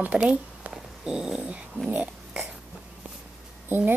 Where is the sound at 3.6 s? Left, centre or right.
Right.